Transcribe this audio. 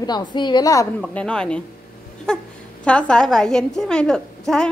พี่น้อง สี่เวลาเพิ่นบักน้อยๆ นี่ เช้าสายบ่ายเย็นใช่ไหมลูก ใช่